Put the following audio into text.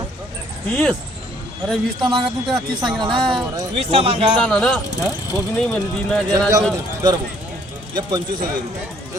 30. अरे 20ला मागा, तू त्याला 30 सांगितलं ना. 20 चा मागा. ना, तो बी नाही म्हणे दिना देणार. दर भाऊ, या 25,000 रुपये.